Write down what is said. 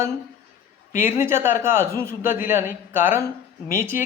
पण पेरणीच्या तारखा अजूनसुद्धा दिल्या नाही, कारण मेची.